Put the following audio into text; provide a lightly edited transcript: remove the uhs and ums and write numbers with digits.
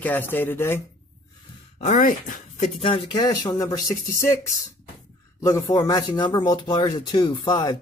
Ass day today. All right, 50 times the cash on number 66. Looking for a matching number, multipliers of 2, 5,